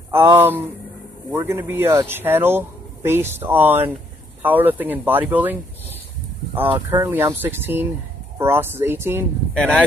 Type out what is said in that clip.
We're gonna be a channel based on powerlifting and bodybuilding. Currently, I'm 16, Feross is 18. And I